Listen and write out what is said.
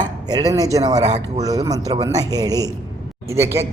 ಎರಡನೇ ಜನವಾರ ಹಾಕಿಕೊಳ್ಳುವ ಮಂತ್ರವನ್ನು ಹೇಳಿ. ಇದಕ್ಕೆ.